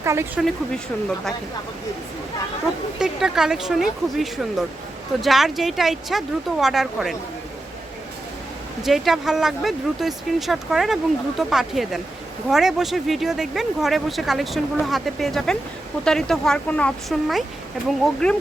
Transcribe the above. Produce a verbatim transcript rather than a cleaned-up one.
কালেকশনই খুবই সুন্দর, দেখেন প্রত্যেকটা কালেকশনই খুবই সুন্দর। তো যার যেইটা ইচ্ছা দ্রুত অর্ডার করেন, যেটা ভাল লাগবে দ্রুত স্ক্রিনশট করেন এবং দ্রুত পাঠিয়ে দেন। ঘরে বসে ভিডিও দেখবেন, ঘরে বসে কালেকশনগুলো হাতে পেয়ে যাবেন, প্রতারিত হওয়ার কোনো অপশন নাই এবং অগ্রিম।